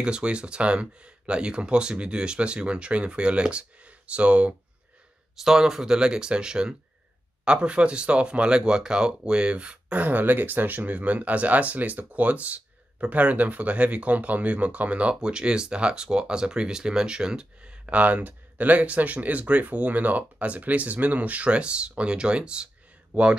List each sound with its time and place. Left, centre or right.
0.0 s speech: centre
5.3 s speech: centre; by 23.3 s right